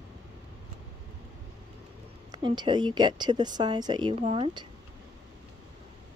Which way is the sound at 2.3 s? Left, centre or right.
Centre.